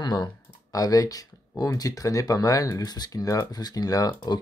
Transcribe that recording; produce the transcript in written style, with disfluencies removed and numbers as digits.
Avec, oh, une petite traînée pas mal, ce skin là, ce skin là, ok.